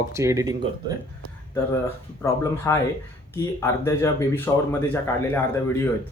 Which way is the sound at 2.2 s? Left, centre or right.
Centre.